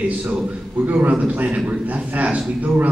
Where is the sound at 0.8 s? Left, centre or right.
Right.